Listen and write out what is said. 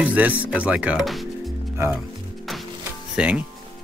Use this as like a thing.